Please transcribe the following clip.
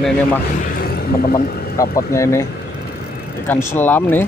Ini mah teman-teman dapatnya ini ikan selam nih.